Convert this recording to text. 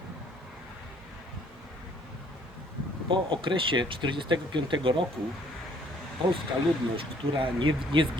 Po okresie 1945 roku polska ludność, która nie